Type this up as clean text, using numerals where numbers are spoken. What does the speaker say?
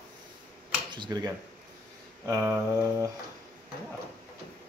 She's good again. Yeah.